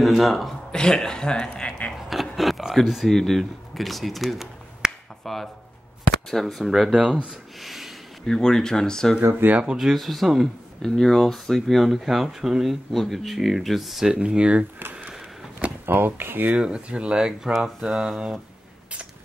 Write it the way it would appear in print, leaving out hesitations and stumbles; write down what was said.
To know. It's good to see you, dude. Good to see you too. High five. Just having some bread, Dallas? What are you trying to soak up the apple juice or something? And you're all sleepy on the couch, honey? Look at you just sitting here. All cute with your leg propped up.